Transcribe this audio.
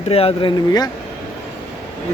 ಆದರೆ ನಿಮಗೆ.